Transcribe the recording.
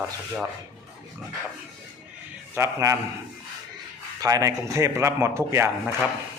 สุดยอด นะครับ รับงาน ภายในกรุงเทพรับหมดทุกอย่างนะครับ